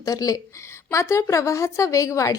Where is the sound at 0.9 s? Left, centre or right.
Left.